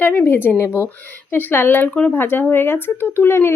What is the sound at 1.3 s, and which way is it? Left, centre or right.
Speech, left.